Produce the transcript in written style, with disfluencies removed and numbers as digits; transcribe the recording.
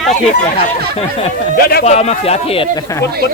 ก็พริกนะครับ เดี๋ยว ก็เอามะเขือเทศ กด